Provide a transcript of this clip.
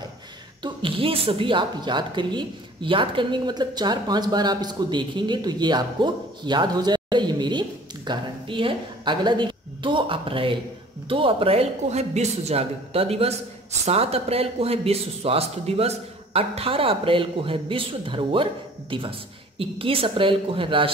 तो ये सभी आप याद करिए। याद करने का मतलब 4-5 बार आप इसको देखेंगे तो ये आपको याद हो जाएगा, ये मेरी गारंटी है। अगला देखिए 2 अप्रैल, 2 अप्रैल को है विश्व जागरूकता दिवस, 7 अप्रैल को है विश्व स्वास्थ्य दिवस, 18 अप्रैल को है विश्व धरोहर दिवस, 21 अप्रैल को है राष्ट्रीय।